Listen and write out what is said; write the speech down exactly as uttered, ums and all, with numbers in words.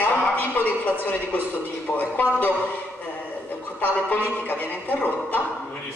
Un tipo di inflazione di questo tipo e quando eh, tale politica viene interrotta,